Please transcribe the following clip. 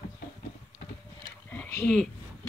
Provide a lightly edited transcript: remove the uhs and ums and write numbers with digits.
He.